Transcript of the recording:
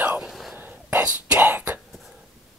As Jack.